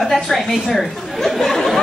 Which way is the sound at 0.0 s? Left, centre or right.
Centre.